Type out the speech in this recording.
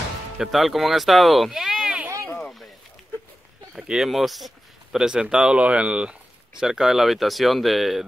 ¿Qué tal? ¿Cómo han estado? Bien. Aquí hemos presentado cerca de la habitación de